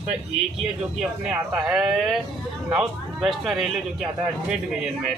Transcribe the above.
एक ही है जो कि अपने आता है north western railway, जो कि आता है अजमेर डिवीजन में।